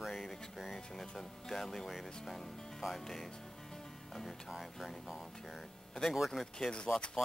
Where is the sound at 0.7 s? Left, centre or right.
Centre.